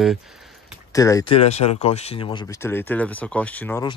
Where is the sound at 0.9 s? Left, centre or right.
Centre.